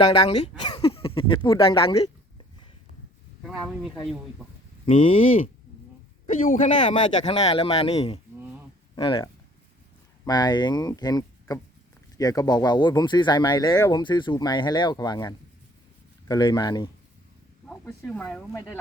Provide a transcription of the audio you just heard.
ดังๆดิ พูดดังๆดิ ข้างหน้าไม่มีใครอยู่อีกหรอ มี ก็อยู่ข้างหน้ามาจากข้างหน้าแล้วมานี่ นั่นแหละ มาเห็นก็ เดี๋ยวก็บอกว่าโอ้ยผมซื้อสายใหม่แล้ว ผมซื้อสูบใหม่ให้แล้วเขาว่างั้น ก็เลยมานี่ เอาไปซื้อใหม่ไม่ได้